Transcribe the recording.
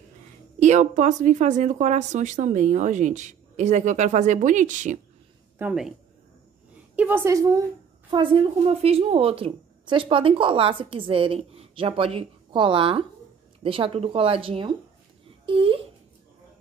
E eu posso vir fazendo corações também, ó, gente. Esse daqui eu quero fazer bonitinho também. E vocês vão fazendo como eu fiz no outro. Vocês podem colar se quiserem. Já pode colar, deixar tudo coladinho. E